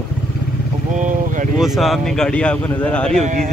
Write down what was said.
वो सामने गाड़ी आपको नज़र आ रही होगी।